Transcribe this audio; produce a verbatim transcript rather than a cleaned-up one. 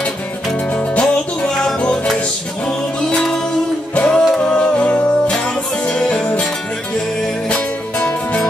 Todo o amor deste mundo, oh, pra você eu entreguei.